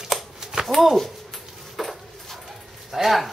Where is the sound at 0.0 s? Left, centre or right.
Centre.